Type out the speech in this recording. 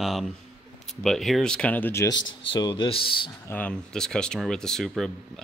But here's kind of the gist. So this customer with the Supra